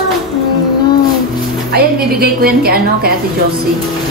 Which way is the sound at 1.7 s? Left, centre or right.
Right.